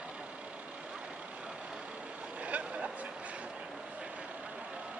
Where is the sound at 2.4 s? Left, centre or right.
Right.